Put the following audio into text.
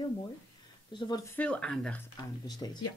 Heel mooi. Dus er wordt veel aandacht aan besteed. Ja.